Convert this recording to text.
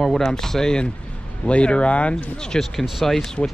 What I'm saying later on. It's just concise what